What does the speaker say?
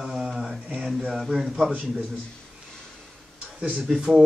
And we were in the publishing business. This is before.